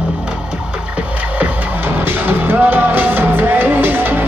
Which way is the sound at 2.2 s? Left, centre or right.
Right.